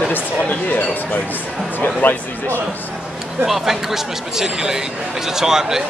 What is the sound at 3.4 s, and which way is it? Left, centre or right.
Speech, centre.